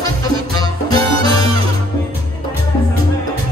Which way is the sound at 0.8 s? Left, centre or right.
Centre.